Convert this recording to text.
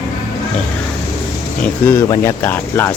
นี่คือบรรยากาศล่า